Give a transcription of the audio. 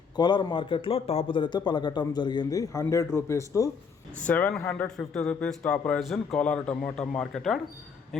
Kolar మార్కెట్లో top ధర అయితే పలకటం జరిగింది. ₹100 to ₹750 top price in Kolar tomato market.